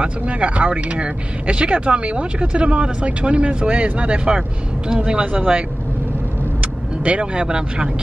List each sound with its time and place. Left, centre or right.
0.0 s speech: right
6.6 s speech: right